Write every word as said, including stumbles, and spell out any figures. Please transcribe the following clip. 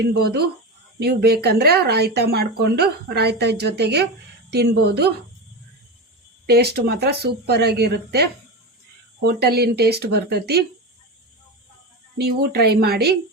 ತಿನ್ಬೋದು. ನೀವು ಬೇಕಂದರೆ ರಾಯ್ತ ಮಾಡಿಕೊಂಡು ರಾಯ್ತ ಜೊತೆಗೆ ತಿನ್ಬೋದು. ಟೇಸ್ಟ್ ಮಾತ್ರ ಸೂಪರಾಗಿರುತ್ತೆ, ಹೋಟೆಲಿನ ಟೇಸ್ಟ್ ಬರ್ತೈತಿ. ನೀವು ಟ್ರೈ ಮಾಡಿ.